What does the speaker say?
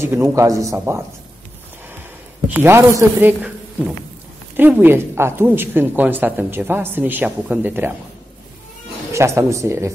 Zic, nu, că azi e sabat. Și iar o să trec? Nu. Trebuie atunci când constatăm ceva să ne și apucăm de treabă. Și asta nu se referă.